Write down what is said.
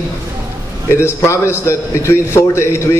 It is promised that between 4 to 8 weeks.